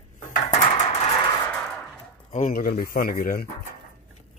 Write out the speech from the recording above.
Those ones are going to be fun to get in.